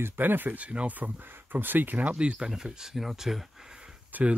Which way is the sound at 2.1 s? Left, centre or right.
Right.